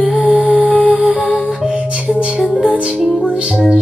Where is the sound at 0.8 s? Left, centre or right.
Right.